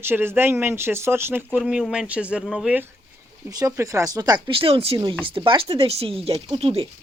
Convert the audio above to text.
Через день менше сочних кормів, менше зернових. І все прекрасно. Так, пішли он сіно їсти. Бачите, де всі їдять? Отуди.